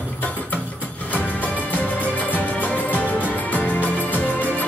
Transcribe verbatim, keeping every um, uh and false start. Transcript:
(no speech)